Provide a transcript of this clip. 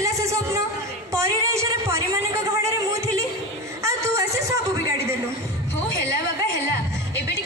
ସେ ସ୍ୱପ୍ନ। ପରୀ ରାଇଜରେ ପରୀମାନଙ୍କ ଗହଣରେ ମୁଁ ଥିଲି, ଆଉ ତୁ ଆସି ସବୁ ବିଗାଡ଼ି ଦେଲୁ। ହଉ ହେଲା ବାବା ହେଲା, ଏବେ।